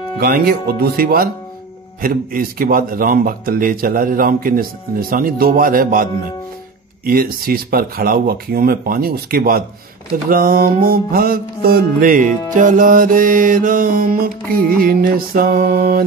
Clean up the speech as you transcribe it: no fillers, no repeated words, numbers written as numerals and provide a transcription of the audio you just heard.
गाएंगे। और दूसरी बार फिर इसके बाद राम भक्त ले चला रे राम की निशानी, दो बार है बाद में। ये शीश पर खड़ा हुआ अखियों में पानी, उसके बाद राम भक्त ले चला रे राम की निशानी।